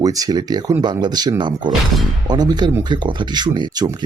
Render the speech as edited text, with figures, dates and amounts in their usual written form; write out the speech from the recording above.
ওই ছেলেটি এখন বাংলাদেশের নাম করা ধনী। অনামিকার মুখে কথাটি শুনে চমকে।